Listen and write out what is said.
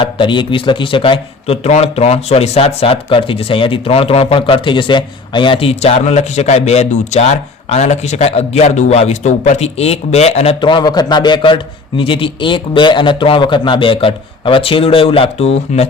તરી 21 લખી શકાય. તો 3 3, સોરી, 7 7 કટ થઈ જશે. અહીંયાથી 3 3 પણ કટ થઈ જશે. અહીંયાથી 4ને લખી શકાય 2 દુ 4, આના લખી શકાય 11 દુ 22. તો ઉપરથી 1, 2 અને 3 વખતના બે કટ, નીચેથી 1, 2 અને 3 વખતના બે કટ. હવે છેદ ઉડે એવું લાગતું નથી.